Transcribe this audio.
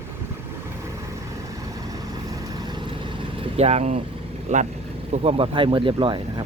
ทุกอย่างรัดเพื่อความปลอดภัยหมดเรียบร้อยนะครับ